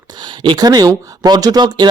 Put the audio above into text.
এখানেও পর্যটক।